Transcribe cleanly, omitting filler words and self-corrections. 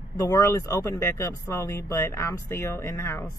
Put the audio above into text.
The world is opening back up slowly, but I'm still in the house.